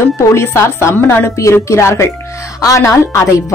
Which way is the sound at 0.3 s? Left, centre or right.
Left.